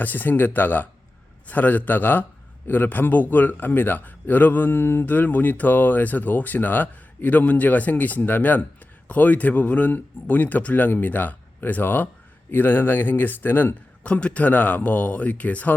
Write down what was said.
다시 생겼다가 사라졌다가 이거를 반복을 합니다. 여러분들 모니터에서도 혹시나 이런 문제가 생기신다면 거의 대부분은 모니터 불량입니다. 그래서 이런 현상이 생겼을 때는 컴퓨터나 뭐 이렇게 선